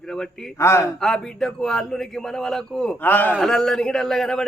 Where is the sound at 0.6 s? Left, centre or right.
Left.